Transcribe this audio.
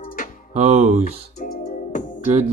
Hose. Good.